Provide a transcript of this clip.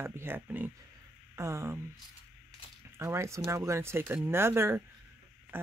Be happening. All right, so now we're going to take another